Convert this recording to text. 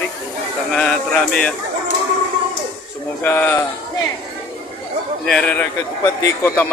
Sangat ramai ya. Semoga ini Hari Raya Ketupat di Kota.